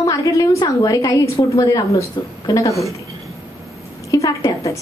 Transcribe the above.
मार्केटला येऊन सांगू, अरे काही एक्सपोर्टमध्ये लाभ नसतो, नका करू ते. ही फॅक्ट आहे आताची.